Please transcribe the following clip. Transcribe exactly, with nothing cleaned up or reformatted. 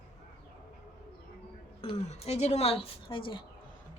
এই যে রুমাল, এই যে।